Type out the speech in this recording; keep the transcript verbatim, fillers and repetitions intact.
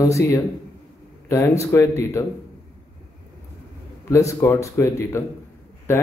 Now see here, tan square theta plus cot square theta.